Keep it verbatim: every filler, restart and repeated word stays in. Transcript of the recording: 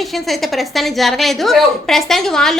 అయితే ప్రస్తుతానికి జరగలేదు. ప్రస్తుతానికి వాళ్ళు.